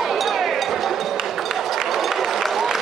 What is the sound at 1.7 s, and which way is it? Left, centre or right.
Run, centre.